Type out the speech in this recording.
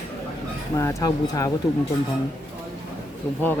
มาเช่าบูชาวัตถุมงคลของ หลวงพ่อ